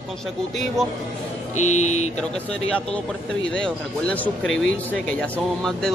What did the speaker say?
Consecutivos. Y creo que eso sería todo por este video. Recuerden suscribirse, que ya somos más de